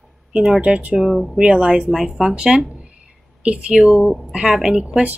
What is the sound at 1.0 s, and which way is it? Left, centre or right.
Speech, centre.